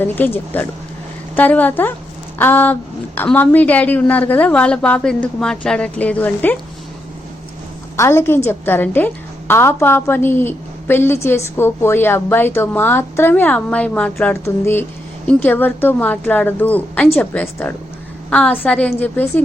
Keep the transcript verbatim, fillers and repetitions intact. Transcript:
అని చెప్తాడు. తర్వాత ఆ మమ్మీ డాడీ ఉన్నారు కదా, వాళ్ళ పాప ఎందుకు మాట్లాడట్లేదు అంటే వాళ్ళకేం చెప్తారంటే, ఆ పాపని పెళ్లి చేసుకోపోయే అబ్బాయితో మాత్రమే ఆ అమ్మాయి మాట్లాడుతుంది, ఇంకెవరితో మాట్లాడదు అని చెప్పేస్తాడు. ఆ సరే అని చెప్పేసి.